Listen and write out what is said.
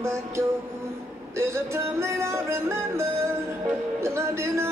Back door. There's a time that I remember when I did not.